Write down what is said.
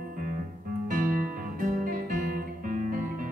(no speech)